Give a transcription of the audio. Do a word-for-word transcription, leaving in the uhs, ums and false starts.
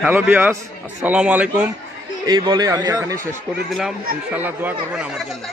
Hello বিয়াস, আসসালামু আলাইকুম। এই বলে আমি এখানে শেষ করে দিলাম। ইনশাল্লাহ দোয়া করবেন আমার জন্য।